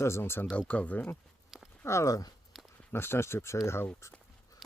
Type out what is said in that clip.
Sezon sandałkowy, ale na szczęście przejechał.